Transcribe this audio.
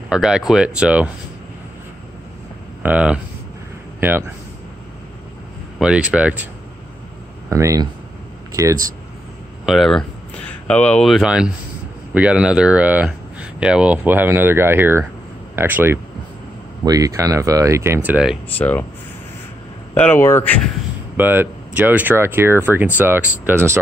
Our guy quit, so yeah. What do you expect? I mean, kids, whatever. Oh well, we'll be fine. We got another, yeah, we'll have another guy here. Actually, we kind of, he came today, so that'll work. But Joe's truck here freaking sucks. Doesn't start.